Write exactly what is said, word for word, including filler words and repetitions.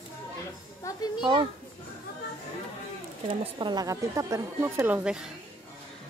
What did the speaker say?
Papi, mira. Oh. Queremos para la gatita, pero no se los deja.